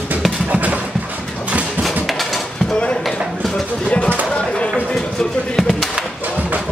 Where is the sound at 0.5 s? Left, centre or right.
Right.